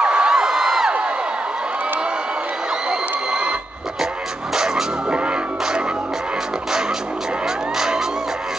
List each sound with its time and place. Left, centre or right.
0.0 s a sound: centre
2.9 s crowd: centre
4.6 s music: centre
7.4 s music: centre